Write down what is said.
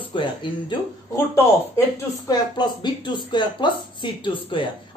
Square into root of a2 square plus b2 square plus c2 square.